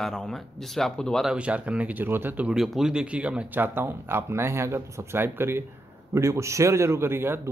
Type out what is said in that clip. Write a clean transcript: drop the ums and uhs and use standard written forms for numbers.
रहा हूँ मैं, जिससे आपको दोबारा विचार करने की ज़रूरत है। तो वीडियो पूरी देखिएगा। मैं चाहता हूँ आप नए हैं अगर तो सब्सक्राइब करिए, वीडियो को शेयर जरूर करिएगा।